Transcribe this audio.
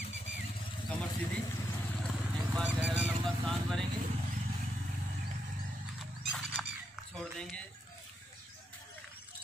कमर सीधी। एक बार गहरा लंबा सांस भरेंगे, छोड़ देंगे।